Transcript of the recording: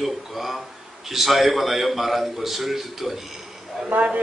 욥과 기사에 관하여 말한 것을 듣더니. 말을.